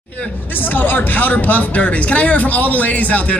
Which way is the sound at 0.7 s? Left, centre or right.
Left.